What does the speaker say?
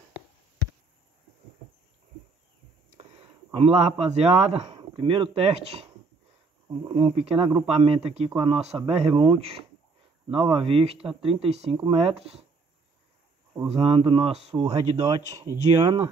Vamos lá, rapaziada. Primeiro teste. Um pequeno agrupamento aqui com a nossa Bermondt Nova Vista, 35 metros. Usando nosso Red Dot Diana.